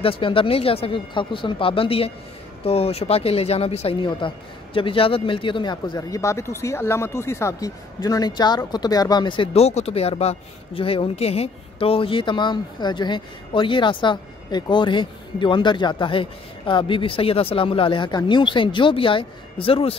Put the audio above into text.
दस पे अंदर नहीं जा सकते, खुसूसन पाबंदी है, तो छुपा के ले जाना भी सही नहीं होता। जब इजाज़त मिलती है तो मैं आपको ज़रा ये बाब तुसी अल्लामा तुसी साहब की, जिन्होंने 4 कुतुब अरबा में से 2 कुतुब अरबा जो है उनके हैं। तो ये तमाम जो है, और ये रास्ता एक और है जो अंदर जाता है बीबी सैयदा सलामुल्लाह अलैहा का न्यू सेन। जो भी आए ज़रूर।